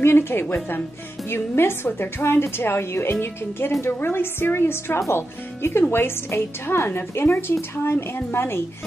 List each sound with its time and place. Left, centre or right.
0.0 s speech: left